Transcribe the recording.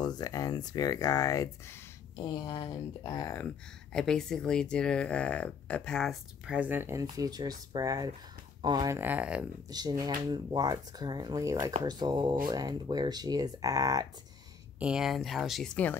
And spirit guides. And I basically did a past, present, and future spread on Shanann Watts currently, like her soul and where she is at and how she's feeling.